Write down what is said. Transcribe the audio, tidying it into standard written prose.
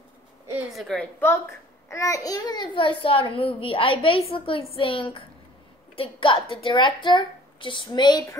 It is a great book, and even if I saw the movie, I basically think the director just made